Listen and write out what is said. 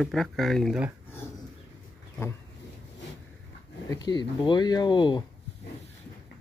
Pra cá ainda, ó. Ó. É que boi é o...